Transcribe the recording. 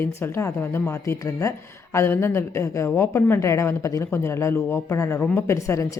சொல்லிட்டு அதை வந்து மாற்றிட்டு இருந்தேன். அது வந்து அந்த ஓப்பன் பண்ணுற இடம் வந்து பார்த்திங்கன்னா கொஞ்சம் நல்லா ஓப்பனாக ரொம்ப பெருசாக இருந்துச்சு.